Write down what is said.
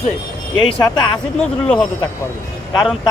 এই সাথে আসিফ নজরুলও পদত্যাগ করবে, কারণ।